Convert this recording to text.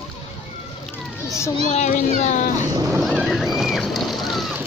He's somewhere in there.